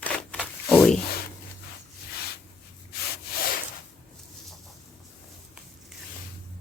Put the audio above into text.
โอ้ย